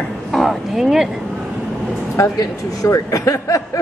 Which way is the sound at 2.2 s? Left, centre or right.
Left.